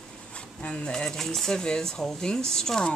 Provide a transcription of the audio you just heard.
And the adhesive is holding strong.